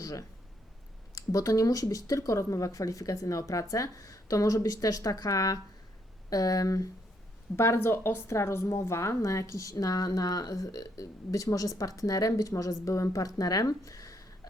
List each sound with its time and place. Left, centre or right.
0.0 s a woman's voice: left
7.5 s a woman's voice: left